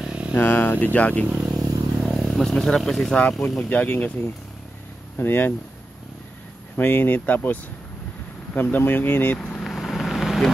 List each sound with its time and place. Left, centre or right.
0.0 s a sound: centre
0.4 s speech: left
1.2 s speech: right
1.6 s vehicle: centre
3.6 s speech: left
6.8 s speech: left
8.6 s speech: left
9.6 s vehicle: centre